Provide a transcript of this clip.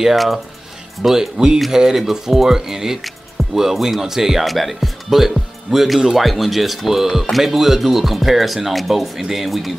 Y'all. But we've had it before and it, well, we ain't gonna tell y'all about it. But we'll do the white one just for, maybe we'll do a comparison on both and then we can